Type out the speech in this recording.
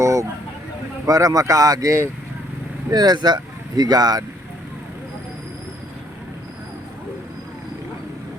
Para makaagi. Yan sa higad.